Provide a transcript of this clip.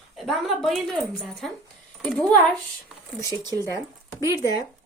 Ben buna bayılıyorum zaten. Bir bu var bu şekilde. Bir de